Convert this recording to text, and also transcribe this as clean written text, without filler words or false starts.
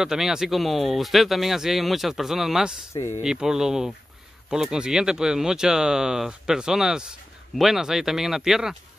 También así como usted, también así hay muchas personas más. Sí. Y por lo consiguiente, pues muchas personas buenas hay también en la tierra.